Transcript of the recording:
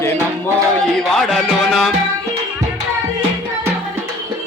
నమ్మో ఈ వాడలోన.